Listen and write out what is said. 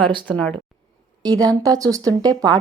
అరుస్తున్నాడు. ఇదంతా చూస్తుంటే.